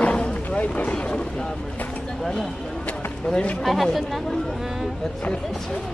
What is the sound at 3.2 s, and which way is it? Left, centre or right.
Speech, centre.